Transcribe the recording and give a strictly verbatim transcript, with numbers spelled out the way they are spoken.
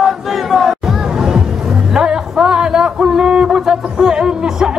لا يخفى على كل متتبع لشأن.